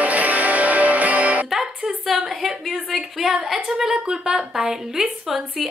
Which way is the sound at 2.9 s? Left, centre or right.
Centre.